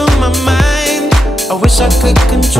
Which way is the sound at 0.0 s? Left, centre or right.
Centre.